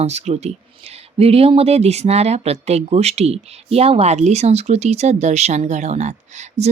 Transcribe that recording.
संस्कृती. व्हिडिओमध्ये दिसणाऱ्या प्रत्येक गोष्टी या वारली संस्कृतीचं दर्शन घडवणार.